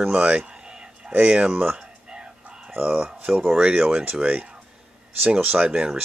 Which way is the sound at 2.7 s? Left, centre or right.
Right.